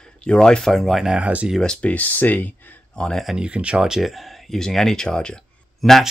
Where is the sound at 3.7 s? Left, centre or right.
Centre.